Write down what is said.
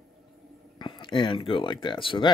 And go like that. So that